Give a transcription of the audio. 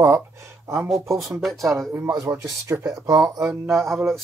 Up and we'll pull some bits out of it. We might as well just strip it apart and have a look.